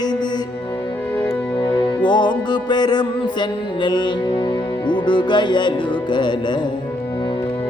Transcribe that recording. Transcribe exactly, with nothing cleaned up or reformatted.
ஓங்கு பெரும் சென்னல் உடுகயலுகல.